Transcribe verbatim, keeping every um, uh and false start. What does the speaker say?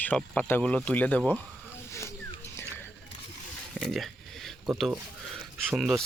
সব পাতাগুলো তুলে দেব। এই যে কত সুন্দর।